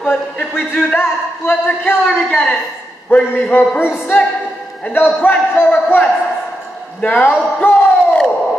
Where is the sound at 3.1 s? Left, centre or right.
Left.